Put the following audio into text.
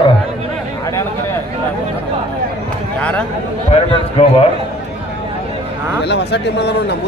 Firebirds Goa. ಎಲ್ಲ ಹೊಸ team ಅದ ನೋಡಿ ನಮ್ಮ.